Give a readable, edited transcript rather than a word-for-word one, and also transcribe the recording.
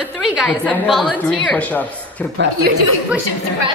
The three guys have volunteered. Push-ups to practice. You're doing push-ups to practice.